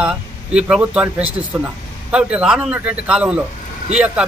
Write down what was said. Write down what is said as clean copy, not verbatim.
ఈ ప్రభుత్వాన్ని ప్రశ్నిస్తున్నా. కాబట్టి రానున్నటువంటి కాలంలో ఈ యొక్క